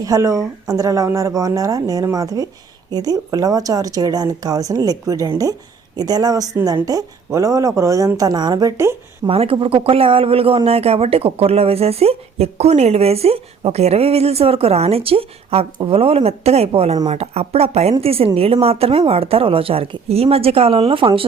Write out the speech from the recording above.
Hello, అందరూ ఎలా ఉన్నారు? బాగున్నారా? నేను మాధవి. ఇది ఉలవచారు చేయడానికి కావాల్సిన లిక్విడ్ అండి. ఇది ఎలా వస్తుందంటే ఉలవలు ఒక రోజంతా నానబెట్టి, మనకి ఇప్పుడు కుక్కర్లు అవైలబుల్గా ఉన్నాయి కాబట్టి కుక్కర్లో వేసేసి ఎక్కువ నీళ్ళు వేసి ఒక 20 విజిల్స్ వరకు రానిచ్చి ఆ ఉలవలు మెత్తగా అయిపోవాలన్నమాట. అప్పుడు ఆ పైన తీసిన నీళ్లు మాత్రమే వాడతారు ఉలవచారుకి. ఈ మధ్య కాలంలో ఫంక్షన్